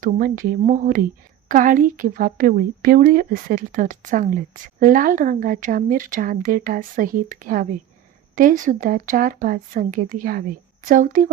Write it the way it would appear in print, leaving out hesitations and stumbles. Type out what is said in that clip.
म्हणजे मोहरी, काळी किंवा पिवळी. पिवळी असेल तर चांगलेच. लाल रंगाच्या मिरच्या देठासहित घ्यावे, ते सुद्धा 4-5 संख्येत घ्यावे. चौथी.